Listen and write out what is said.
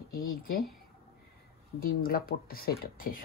এই যে ডিমগুলা পড়তেছে এটাতে।